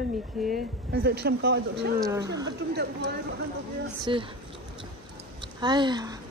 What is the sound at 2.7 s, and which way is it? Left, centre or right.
Speech, right.